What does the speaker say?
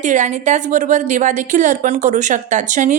तीळ आणि त्याचबरोबर दिवा देखील अर्पण करू शकतात. शनी.